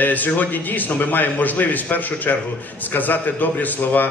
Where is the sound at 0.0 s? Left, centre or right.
Left.